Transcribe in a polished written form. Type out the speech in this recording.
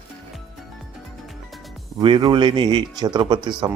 वेरूळ लेणी ही छत्रपती.